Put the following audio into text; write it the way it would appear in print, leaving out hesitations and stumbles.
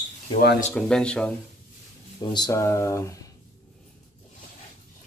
Kiwanis Convention doon sa